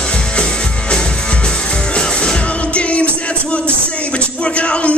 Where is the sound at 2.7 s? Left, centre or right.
Left.